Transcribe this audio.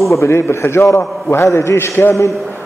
بالحجارة، وهذا جيش كامل.